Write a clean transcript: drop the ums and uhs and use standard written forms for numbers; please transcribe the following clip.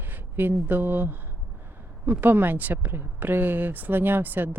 Він ну, поменше прислонявся.